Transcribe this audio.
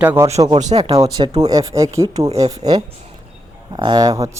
ঘর শো করছে, একটা হচ্ছে 2FA কি 2FA হচ্ছে।